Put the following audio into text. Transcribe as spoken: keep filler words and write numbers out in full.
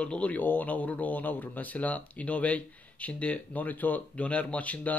Olur ya, o ona vurur, o ona vurur. Mesela Inoue şimdi Nonito Donaire maçında.